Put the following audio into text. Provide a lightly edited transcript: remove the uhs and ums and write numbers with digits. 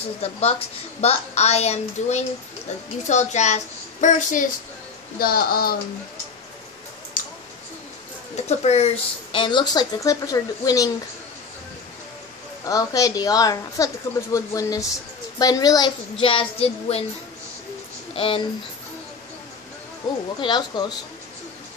The Bucks, but I am doing the Utah Jazz versus the Clippers, and looks like the Clippers are winning. Okay, they are. I feel like the Clippers would win this, but in real life, Jazz did win. And oh, okay, that was close.